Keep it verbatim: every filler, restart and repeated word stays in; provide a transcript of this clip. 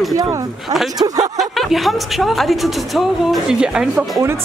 Ja. Altona. Wir haben es geschafft. Adi Totoro. Wie wir einfach ohne